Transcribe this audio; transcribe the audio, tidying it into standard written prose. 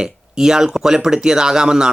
ഇയാൾ കൊലപ്പെടുത്തിയതാകാമെന്നാണ്.